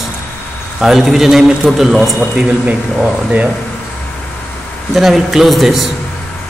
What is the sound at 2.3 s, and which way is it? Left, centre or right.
Speech, right.